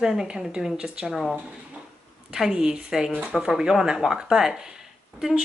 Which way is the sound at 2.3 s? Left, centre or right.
Centre.